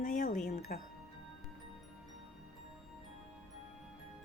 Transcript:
На ялинках.